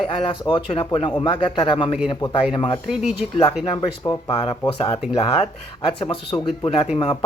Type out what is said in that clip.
Alas 8 na po ng umaga, tara mamigay na po tayo ng mga 3-digit lucky numbers po para po sa ating lahat at sa masusugid po nating mga